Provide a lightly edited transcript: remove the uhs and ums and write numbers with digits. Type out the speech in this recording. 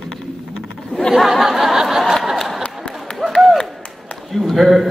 You heard.